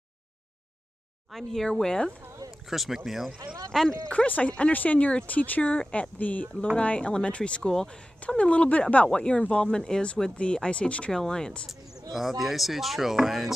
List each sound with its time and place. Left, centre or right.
1.3 s speech: centre
2.6 s speech: centre
3.9 s speech: centre
7.7 s speech: centre
8.4 s speech: left
11.1 s speech: centre
12.1 s speech: centre